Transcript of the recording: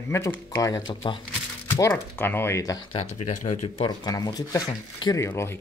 Metukkaa ja porkkanoita. Täältä pitäisi löytyä porkkana, mutta sitten tässä on kirjolohi.